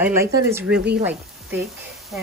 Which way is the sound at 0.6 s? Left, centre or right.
Right.